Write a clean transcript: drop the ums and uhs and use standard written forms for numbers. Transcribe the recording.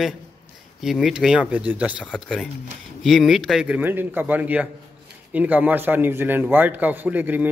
ये मीट का यहाँ पे दस्तखत करें। ये मीट का एग्रीमेंट इनका बन गया। इनका हमारे साथ New Zealand white का फुल एग्रीमेंट।